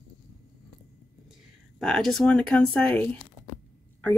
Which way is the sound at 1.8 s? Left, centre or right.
Centre.